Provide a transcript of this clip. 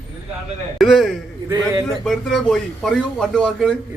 ഇത് birthday boy, പറയൂ രണ്ട് വാക്കുകൾ.